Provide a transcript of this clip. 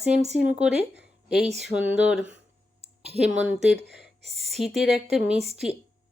সিম সিম করে এই সুন্দর হেমন্তের শীতের একটা মিষ্টি।